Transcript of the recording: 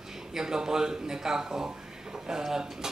Je bilo bolj nekako.